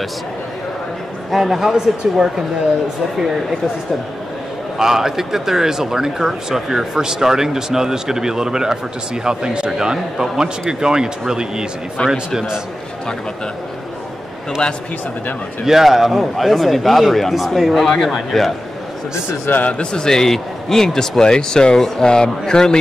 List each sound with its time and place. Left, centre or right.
1.3 s speech: centre
4.7 s speech: centre
12.0 s a man's voice: left
15.6 s a man's voice: centre
19.6 s a man's voice: left